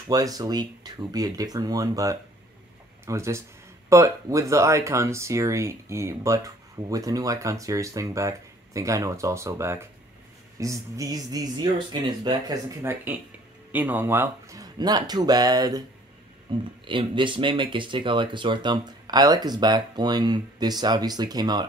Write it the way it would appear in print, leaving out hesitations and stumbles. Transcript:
Was leaked to be a different one, but it was this. But with the Icon series, but with the new Icon series thing back, I think I know it's also back. The Zero skin is back, hasn't come back in a long while. Not too bad. This may make it stick out like a sore thumb. I like his back bling. This obviously came out.